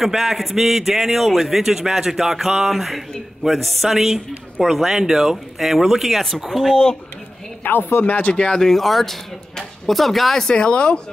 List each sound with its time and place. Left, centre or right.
0.0 s a man's voice: centre
7.6 s speech: left
8.0 s speech: left
8.5 s speech: centre
10.3 s speech: left